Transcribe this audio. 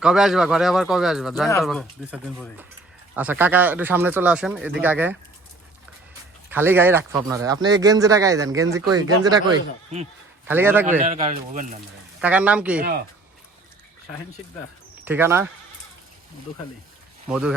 কবে আসবা ঘরে? আবার কবে আসবা, জয়েন করবা? 2-4 দিন পরে। আচ্ছা কাকা একটু সামনে চলে আসেন এদিকে আগে। খালি গায়ে রাখবো আপনারা। আপনি এই গেঞ্জিটা গায়ে দেন। গেঞ্জি কই? গেঞ্জিটা কই? খালি গায়ে থাকবে। কাকার নাম কি? শাহিন শিকদার। ঠিকানা? মধুখালী। মধু।